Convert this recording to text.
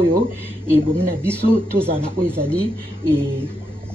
Oyo ebongi na biso tozala na oyo ezali.